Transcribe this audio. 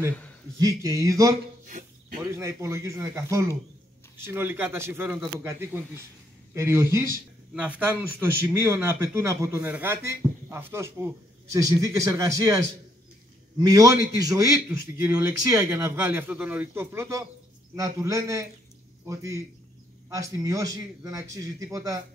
Γη και ύδωρ, χωρίς να υπολογίζουν καθόλου συνολικά τα συμφέροντα των κατοίκων της περιοχής, να φτάνουν στο σημείο να απαιτούν από τον εργάτη, αυτός που σε συνθήκες εργασίας μειώνει τη ζωή του στην κυριολεξία για να βγάλει αυτό τον ορυκτό πλούτο, να του λένε ότι ας τη μειώσει, δεν αξίζει τίποτα.